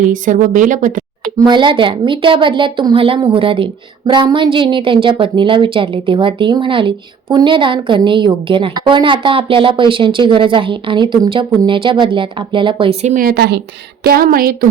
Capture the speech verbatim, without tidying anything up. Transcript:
सर्व बेलपत्र मला द्या, मी त्या बदल्यात तुम्हाला मोहरा देईन. ब्राह्मणजींनी त्यांच्या पत्नीला विचारले तेव्हा ती म्हणाली, पुण्यदान करणे योग्य नाही, पण आता आपल्याला पैशांची गरज आहे आणि तुमच्या पुण्याच्या बदल्यात आपल्याला पैसे मिळत आहेत, त्यामुळे.